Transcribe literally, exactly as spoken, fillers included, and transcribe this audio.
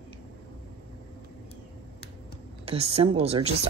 The symbols are just